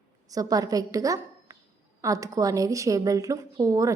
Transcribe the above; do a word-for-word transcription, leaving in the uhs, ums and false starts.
So పర్ఫెక్ట్గా అతుకు అనేది shape బెల్ట్లు four.